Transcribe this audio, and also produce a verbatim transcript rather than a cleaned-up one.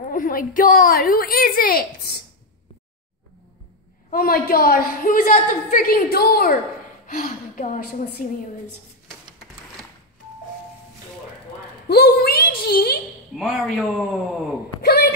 Oh my god, who is it? Oh my god, who is at the freaking door? Oh my gosh, I want to see who it is. Luigi! Mario! Come in.